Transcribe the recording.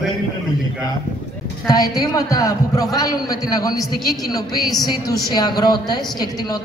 Δεν είναι λογικά. Τα αιτήματα που προβάλλουν με την αγωνιστική κοινοποίησή τους οι αγρότες και κτηνοτρόφοι.